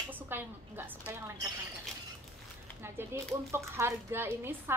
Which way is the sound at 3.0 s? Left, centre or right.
Centre.